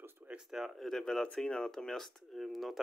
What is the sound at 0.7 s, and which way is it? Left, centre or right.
Speech, centre.